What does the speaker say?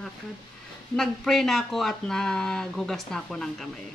Nag-pray na ako at naghugas na ako ng kamay.